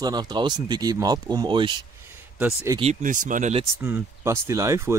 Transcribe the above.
Nach draußen begeben habe, um euch das Ergebnis meiner letzten Bastelei